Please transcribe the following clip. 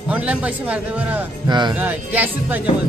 Online पैसे मारते बरं. हा. कॅशच पाहिजे बोलते.